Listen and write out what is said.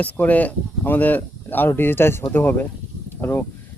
করে আমাদের আরও ডিজিটাইজ হতে হবে, আরও।